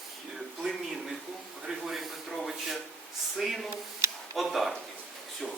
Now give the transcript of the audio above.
Племіннику Григорія Петровича, сину Одарки. Все.